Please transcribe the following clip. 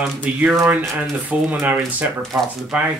The urine and the form are now in separate parts of the bag.